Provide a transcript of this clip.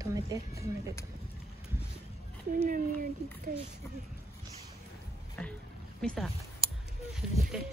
止めて、止める。みなみやりたい、それ。ミサ、それて。